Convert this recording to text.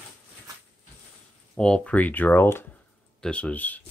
All pre-drilled. This was